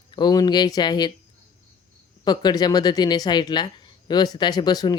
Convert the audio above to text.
ओवून घ्यायचे आहेत. पकडच्या मदतीने साईडला व्यवस्थित असे बसवून.